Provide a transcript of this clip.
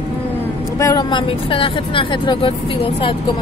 ბევრმა მითხრა, ნახეთ, ნახეთ როგორ ცდილობს ადგომას.